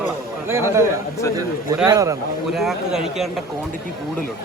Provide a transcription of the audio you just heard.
ഒരാൾക്ക് കഴിക്കേണ്ട ക്വാണ്ടിറ്റി കൂടുതലുണ്ട്.